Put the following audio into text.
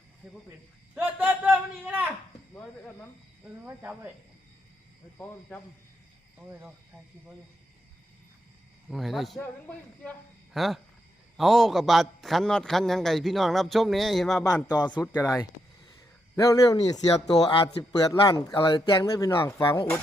เฮ็ดบ่เป็นเด้อเด้อเด้อมันนี่กันนะ ร้อยไปเอิ้นมัน เออมาจับไว้ ไอ้ปอนจับ เอาไว้เราถ่ายคลิปไว้อยู่ ไม่ได้ เดี๋ยวยังไม่เสีย ฮะเอากับบาดขันน็อตขันหยังไงพี่น้องรับชมเนี่ยเห็นว่าบ้านต่อสุดก็ได้เร็วๆนี่เสียตัวอาจจะเปิดร้านอะไรแจ้งไม่พี่น้องฝากว่าอุด